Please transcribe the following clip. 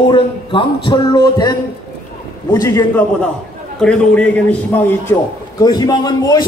서울은 강철로 된 무지개인가 보다. 그래도 우리에게는 희망이 있죠. 그 희망은 무엇?